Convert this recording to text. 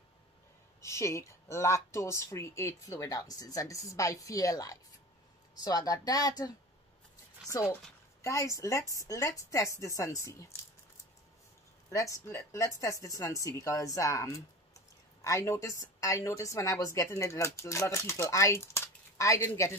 Shake, lactose free, 8 fluid ounces, and this is by Fairlife. So I got that. So guys, let's test this and see. Let's test this and see, because I noticed when I was getting it, a lot of people, I didn't get it.